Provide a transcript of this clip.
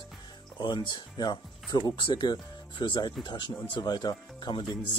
Und ja, für Rucksäcke, für Seitentaschen und so weiter kann man den